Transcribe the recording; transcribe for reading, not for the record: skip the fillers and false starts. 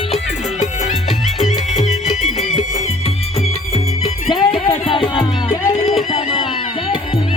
જય દશામાં, જય દશામાં, જય.